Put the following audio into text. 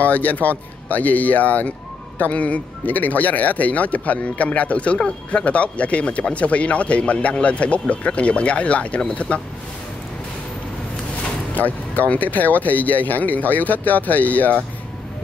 Zenfone, tại vì trong những cái điện thoại giá rẻ thì nó chụp hình camera tự sướng rất, rất là tốt, và khi mình chụp ảnh selfie với nó thì mình đăng lên Facebook được rất là nhiều bạn gái like, cho nên mình thích nó. Rồi còn tiếp theo thì về hãng điện thoại yêu thích thì.